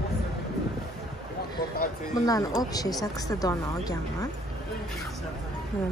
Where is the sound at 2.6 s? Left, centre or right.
Centre.